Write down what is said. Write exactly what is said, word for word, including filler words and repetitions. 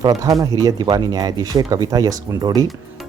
ಪ್ರಧಾನ ಹಿರಿಯ ದಿವಾನಿ ನ್ಯಾಯಾಧೀಶೆ ಕವಿತಾ ಎಸ್ ಉಂಡೋಡಿ.